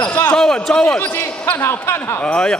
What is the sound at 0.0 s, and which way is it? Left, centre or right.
Basketball bounce, left.